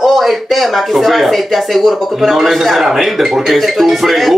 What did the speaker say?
O el tema que se va a hacer, te aseguro, porque tú no necesariamente, porque es tu pregunta.